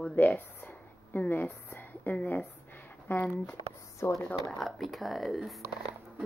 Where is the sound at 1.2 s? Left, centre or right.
Left.